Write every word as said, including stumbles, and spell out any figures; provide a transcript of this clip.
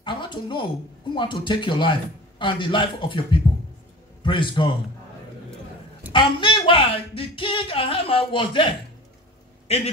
I want to know who want to take your life and the life of your people. Praise God. And meanwhile, the king and Haman was there. In the